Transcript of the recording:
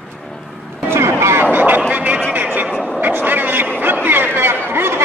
Two powerful F-119 engines, which literally flipped the aircraft through the